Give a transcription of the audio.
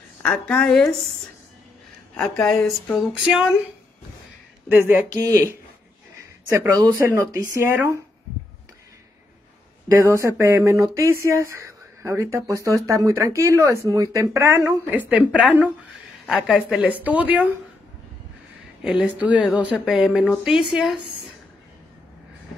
Acá es producción. Desde aquí se produce el noticiero de 12 pm Noticias. Ahorita pues todo está muy tranquilo, es muy temprano, es temprano. Acá está el estudio de 12 pm Noticias.